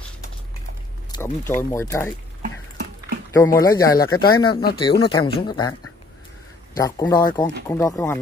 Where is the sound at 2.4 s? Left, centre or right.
Right.